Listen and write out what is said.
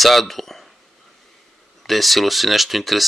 Sadu desilo se nešto interesantno.